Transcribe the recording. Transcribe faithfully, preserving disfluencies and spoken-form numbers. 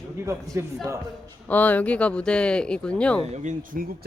여기가 무대입니다. 아, 여기가 무대이군요. 네, 여긴 중국.